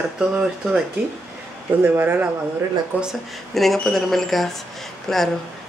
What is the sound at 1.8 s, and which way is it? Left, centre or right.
Speech, right.